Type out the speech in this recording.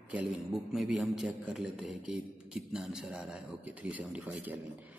Kelvin. Book में भी हम चेक कर लेते हैं कि कितना आंसर आ रहा है। Okay, 375 kelvin.